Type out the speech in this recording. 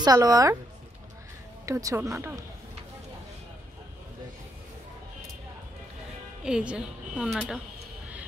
সালোয়ার, এটা হচ্ছে ওড়নাটা, এই যে ওড়নাটা।